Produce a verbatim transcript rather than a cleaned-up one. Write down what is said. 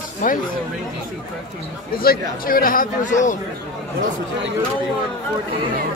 Mine's it's like two and a half years old. What else would you think it would be?